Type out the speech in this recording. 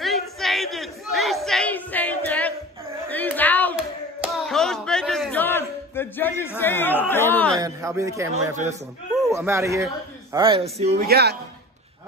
He saved it. He saved that. He's out. Coach Baker's gone. The judges say he's gone. Cameraman. I'll be the cameraman for this one. Woo, I'm out of here. All right, let's see what we got.